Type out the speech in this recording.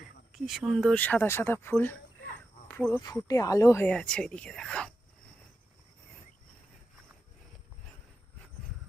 কি সুন্দর সাদা সাদা ফুল, পুরো ফুটে আলো হয়ে আছে ওইদিকে দেখো।